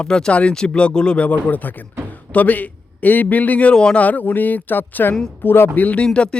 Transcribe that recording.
আপনার 4 ইঞ্চি ব্লকগুলো ব্যবহার করে থাকেন। তবে এই বিল্ডিংয়ের ওনার উনি চাচ্ছেন পুরা বিল্ডিংটাতে।